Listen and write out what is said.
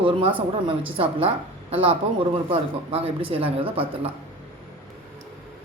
ஒரு மாதம் கூட நம்ம வச்சு சாப்பிட்லாம். நல்லா அப்பவும் ஒரு மறுப்பாக இருக்கும். வாங்க எப்படி செய்யலாங்கிறத பார்த்துடலாம்.